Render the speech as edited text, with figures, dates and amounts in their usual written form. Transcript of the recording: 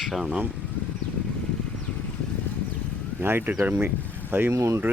தேவஸ்தானம் ஞாயிற்றுக்கிழமை 13.